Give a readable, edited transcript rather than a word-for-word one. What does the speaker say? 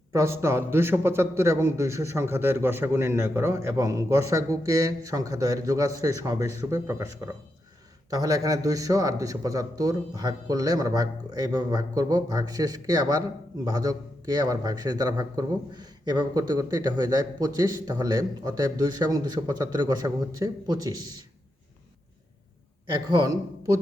প্রশ্ন, 275 এবং 200 সংখ্যাদ্বয়ের গসাগু নির্ণয় করো এবং গসাগুকে সংখ্যাদ্বয়ের যোগাশ্রয়ী সমাবেশ রূপে প্রকাশ করো। তাহলে এখানে 200 আর 275 ভাগ করলে আমরা এইভাবে ভাগ করব, ভাগশেষকে আবার ভাজককে আবার ভাগশেষ দ্বারা ভাগ করব। এভাবে করতে করতে এটা হয়ে যায় 25। তাহলে অতএব 200 এবং 275-এর গসাগু হচ্ছে 25। এখন